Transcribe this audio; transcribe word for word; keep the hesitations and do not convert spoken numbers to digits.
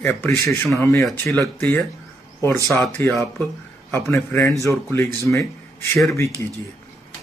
Appreciation हमें अच्छी लगती है और साथ ही आप अपने फ्रेंड्स और कुलीग्स में शेयर भी कीजिए।